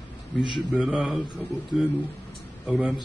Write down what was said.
מי שברך אבותינו אברהם.